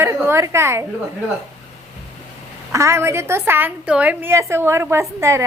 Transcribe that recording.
वर काय? नीट बस, नीट बस. हा, म्हणजे तो सांगतोय मी असं वर बसणार.